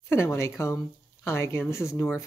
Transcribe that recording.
Assalamu alaikum. Hi again, this is Noor.